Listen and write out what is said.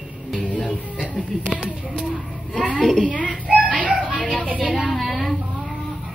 Lang. Ay, aakyat ka din. Lang ha.